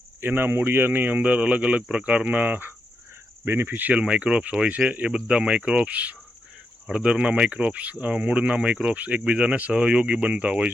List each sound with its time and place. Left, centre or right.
0.2 s speech: right